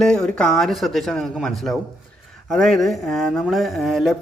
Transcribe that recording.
ഒരു കാര്യം ശ്രദ്ധിച്ചാൽ നിങ്ങൾക്ക് മനസ്സിലാവും. അതായത് നമ്മൾ ലെഫ്റ്റ്